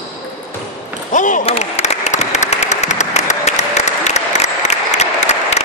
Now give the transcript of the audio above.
¡Vamos! ¡Vamos!